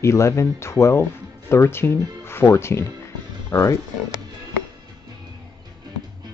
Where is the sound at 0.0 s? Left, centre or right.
Left.